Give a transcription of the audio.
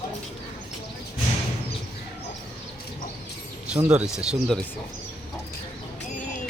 সুন্দর হয়েছে, সুন্দর হয়েছে।